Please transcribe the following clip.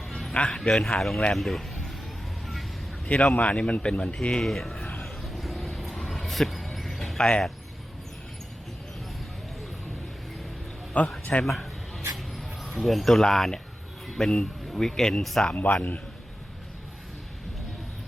อ่ะ เดินหาโรงแรมดู ที่เรามานี่มันเป็นวันที่ 18เออใช่ไหมะเดือนตุลาเนี่ย เป็น weekend 3 วัน